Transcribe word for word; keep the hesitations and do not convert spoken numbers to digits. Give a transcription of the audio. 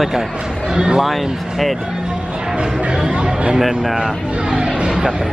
Like a lion's head. And then uh, got the